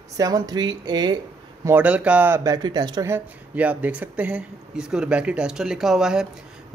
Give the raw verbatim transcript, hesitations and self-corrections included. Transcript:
Seven three A model का battery tester है, ये आप देख सकते हैं, इसके ऊपर बैटरी टेस्टर लिखा हुआ है।